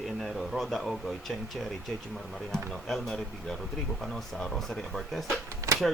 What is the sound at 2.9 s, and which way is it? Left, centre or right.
Speech, centre.